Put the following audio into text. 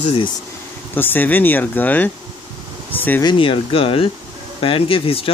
Disease. So 7-year girl, parent gave history.